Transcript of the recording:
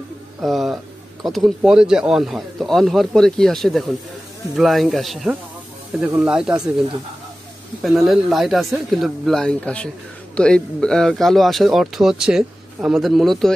কতক্ষণ পরে যে অন হয়। তো অন হওয়ার পরে কি আসে দেখুন, ব্ল্যাঙ্ক আসে। হ্যাঁ, দেখুন লাইট আছে, কিন্তু প্যানেলের লাইট আছে কিন্তু ব্ল্যাঙ্ক আসে। তো এই কালো আসার অর্থ হচ্ছে আমাদের মূলত।